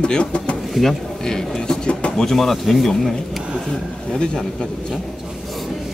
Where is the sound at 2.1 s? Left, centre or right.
Centre.